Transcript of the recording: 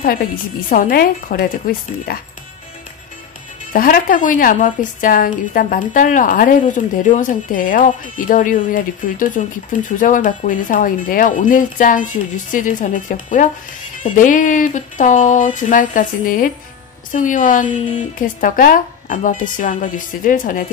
822선에 거래되고 있습니다. 자, 하락하고 있는 암호화폐 시장 일단 10,000달러 아래로 좀 내려온 상태예요. 이더리움이나 리플도 좀 깊은 조정을 받고 있는 상황인데요. 오늘장 주요 뉴스들 전해드렸고요. 내일부터 주말까지는 송희원 캐스터가 암호화폐 시황과 뉴스들 전해드립니다.